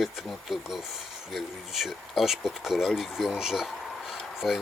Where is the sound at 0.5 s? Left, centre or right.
Centre.